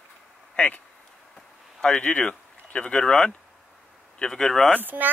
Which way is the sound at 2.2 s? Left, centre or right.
Centre.